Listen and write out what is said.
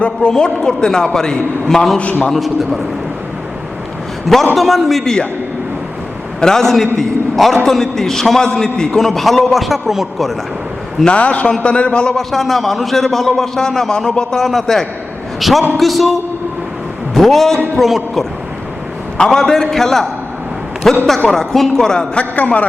Promote করতে না পারি, মানুষ মানুষ হতে পারে না। বর্তমান মিডিয়া, রাজনীতি, অর্থনীতি, সমাজনীতি কোনো ভালোবাসা প্রমোট করে না। না সন্তানের ভালোবাসা, না মানুষের ভালোবাসা, না মানবতা, না ত্যাগ, সব কিছু ভোগ প্রমোট করে। আমাদের খেলা হত্যা করা, খুন করা, ধাক্কা মারা।